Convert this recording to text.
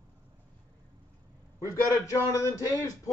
We've got a Jonathan Toews.